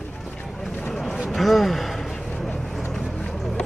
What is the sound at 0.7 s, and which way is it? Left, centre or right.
Speech, centre.